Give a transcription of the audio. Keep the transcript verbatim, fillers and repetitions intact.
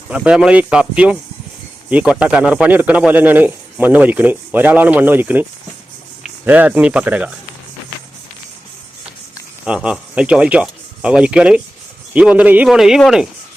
അപ്പോൾ നമ്മൾ ഈ കപ്പിയും ഈ കൊട്ട കിണർ പണി എടുക്കണ പോലെ തന്നെയാണ് മണ്ണ് വലിക്കണത്. ഒരാളാണ് മണ്ണ് വലിക്കണത്. ഏ ആദ്മി പക്കടക. ആ ആ വലിച്ചോ വലിച്ചോ. ആ വലിക്കാണ്. ഈ പൊന്തണ്, ഈ പോണ്, ഈ പോണ്.